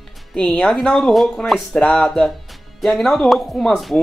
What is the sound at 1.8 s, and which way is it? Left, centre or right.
Music, left.